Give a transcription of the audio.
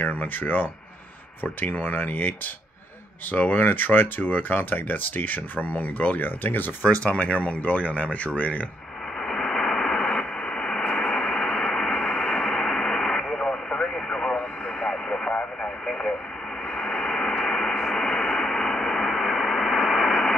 Here in Montreal, 14198. So we're going to try to contact that station from Mongolia. I think it's the first time I hear Mongolia on amateur radio. 03 Sugar Oscar 9 5 9, thank you.